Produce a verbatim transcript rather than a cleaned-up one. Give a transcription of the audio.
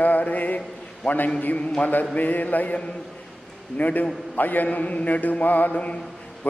வணங்கி மலர் வேலயன் நெடு அயனும் நெடுமாலும்.